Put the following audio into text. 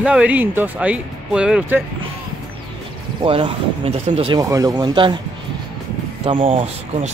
Laberintos, ahí puede ver usted. Bueno, mientras tanto seguimos con el documental. Estamos conociendo.